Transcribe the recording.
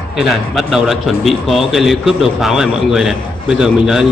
Đây này, bắt đầu đã chuẩn bị có cái lế cướp đầu pháo này mọi người này. Bây giờ mình đã.